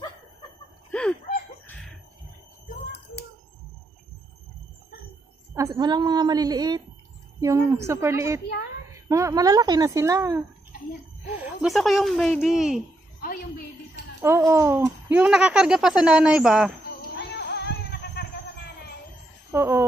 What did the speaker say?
As, walang mga maliliit. Yung super liit. Mga malalaki na sila. Gusto ko yung baby. Oh, yung baby talaga. Oo. Yung nakakarga pa sa nanay ba? Ay, oo, yung nakakarga sa nanay. Oo.